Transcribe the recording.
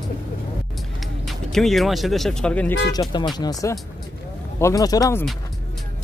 2020 yilda ishlab chiqarilgan Nexia 3 avtomashinasi. Oldin ochaveramizmi?